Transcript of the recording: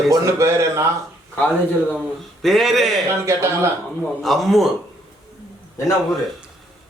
பொண்ணு பேர் என்ன? காலேஜில் தான். பேரு என்னன்னு கேட்டாங்களா? அம்மு. அம்மு. என்ன ஊரு?